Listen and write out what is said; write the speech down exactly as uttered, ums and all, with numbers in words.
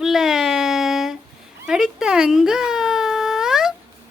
புள்ள, அடி தங்கம்.